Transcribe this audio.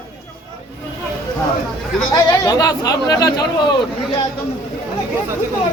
দাদা, সামনেটা ছাড়বো।